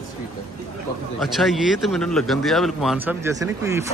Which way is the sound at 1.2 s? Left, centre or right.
Centre.